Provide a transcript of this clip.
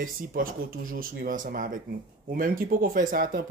Mèsi paske w toujou swiv ansanm avèk nou. Ou menm ki poko fè sa, tanpri.